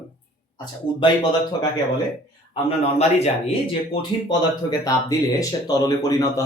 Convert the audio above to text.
আচ্ছা, উদ্বায়ী পদার্থ কাকে বলে? আমরা নর্মালি জানি যে কঠিন পদার্থকে তাপ দিলে সে তরলে পরিণত।